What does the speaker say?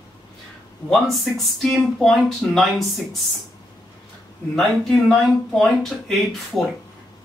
116.96, 99.84.